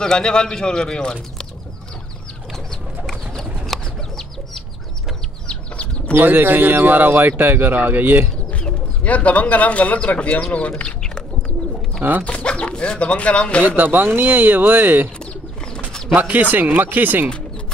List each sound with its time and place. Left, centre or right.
0.0 s a man's voice: centre
2.5 s bird: centre
3.6 s chicken: centre
5.5 s chicken: left
6.1 s speech: right
9.0 s speech: left
12.0 s speech: right
12.4 s speech: left
13.7 s speech: right
16.2 s speech: right